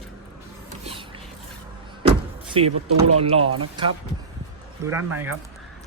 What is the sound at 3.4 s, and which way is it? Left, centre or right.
Speech, right.